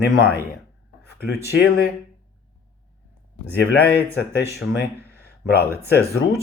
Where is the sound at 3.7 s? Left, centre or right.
Left.